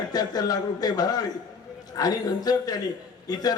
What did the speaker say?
78 लाख रुपये भरावे आणि नंतर त्यांनी इतर.